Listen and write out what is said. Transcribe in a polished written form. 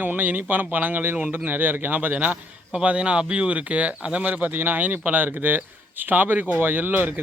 இன்னும் இனிப்பான பழங்களில் ஒன்று நிறையா இருக்குது. ஏன்னா பார்த்தீங்கன்னா இப்போ பார்த்தீங்கன்னா அபியூ இருக்குது. அதே மாதிரி பார்த்தீங்கன்னா அயனி பழம் இருக்குது, ஸ்ட்ராபெரி கோவா எல்லோ இருக்குது.